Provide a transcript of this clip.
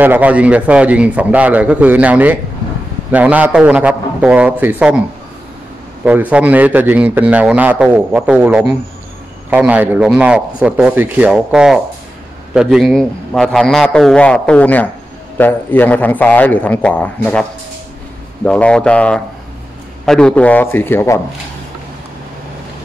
แล้วก็ยิงเลเซอร์ยิงสองด้านเลยก็คือแนวนี้ แนวหน้าตู้นะครับตัวสีส้ม นี้จะยิงเป็นแนวหน้าตู้ว่าตู้ล้ม เข้าในหรือล้มนอกส่วนตัวสีเขียวก็ จะยิงมาทางหน้าตู้ว่าตู้เนี่ยจะเอียงมาทางซ้ายหรือทางขวานะครับ เดี๋ยวเราจะ ให้ดูตัวสีเขียวก่อน